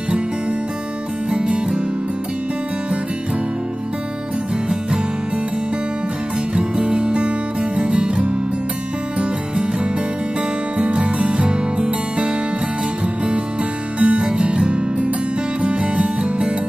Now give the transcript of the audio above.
(no speech)